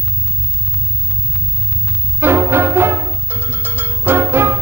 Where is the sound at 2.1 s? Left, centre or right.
Right.